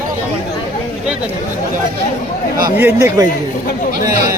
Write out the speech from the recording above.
ಈ ಎಂಜಕ್ಕೆ ಬೈದ್ರಿ.